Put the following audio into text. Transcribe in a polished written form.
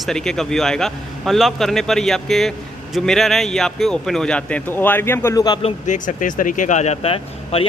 तरीके का व्यू आएगा। अनलॉक करने पर ये आपके जो मिरर हैं ये आपके ओपन हो जाते हैं। तो ORVM का लुक आप लोग देख सकते हैं, इस तरीके का आ जाता है। और।